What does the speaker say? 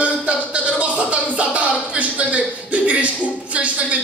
Te-a rămas Satan în zadar, cu fel și fel de griji, cu fel și fel de